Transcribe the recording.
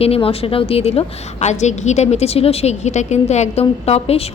বিরিয়ানি মশলাটাও দিয়ে দিল। আর যে ঘিটা বেঁচেছিল সেই ঘিটা কিন্তু একদম টপে।